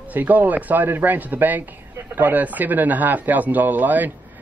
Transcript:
So he got all excited, ran to the bank, got a $7,500 loan.